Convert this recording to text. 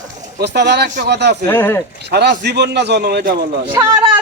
ওস্তাদ, আর একটা কথা আছে। হ্যাঁ। সারা জীবন না জন্ম, এটা বলো আগে। সারা।